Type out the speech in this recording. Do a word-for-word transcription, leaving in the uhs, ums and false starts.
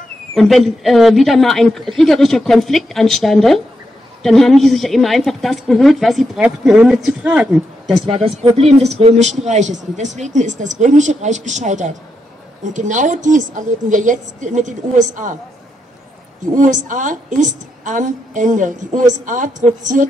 Und wenn äh, wieder mal ein kriegerischer Konflikt anstande, dann haben die sich eben einfach das geholt, was sie brauchten, ohne zu fragen. Das war das Problem des Römischen Reiches. Und deswegen ist das Römische Reich gescheitert. Und genau dies erleben wir jetzt mit den U S A. Die U S A ist am Ende. Die U S A produziert